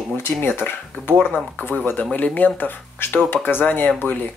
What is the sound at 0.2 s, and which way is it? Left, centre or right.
Speech, left.